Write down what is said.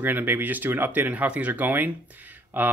We're going to maybe just do an update on how things are going.